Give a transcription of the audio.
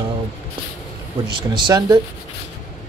So we're just going to send it.